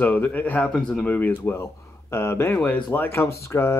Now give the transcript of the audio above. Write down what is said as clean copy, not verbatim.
So it happens in the movie as well. But anyways, like, comment, subscribe.